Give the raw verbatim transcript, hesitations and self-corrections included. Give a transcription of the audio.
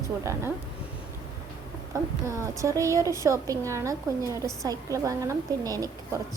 ചൂടാണ്. അപ്പം ചെറിയൊരു ഷോപ്പിംഗാണ്. കുഞ്ഞിനൊരു സൈക്കിൾ വാങ്ങണം, പിന്നെ എനിക്ക് കുറച്ച്.